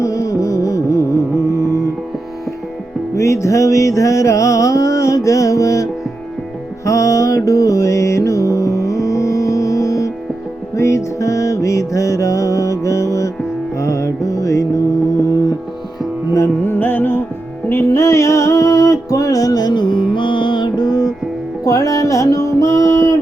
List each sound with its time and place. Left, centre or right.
0.0 s music: left
3.2 s music: left
16.3 s music: left
16.7 s music: left
21.6 s music: left